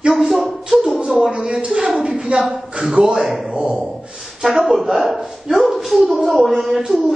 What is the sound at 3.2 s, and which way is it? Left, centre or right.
Speech, centre.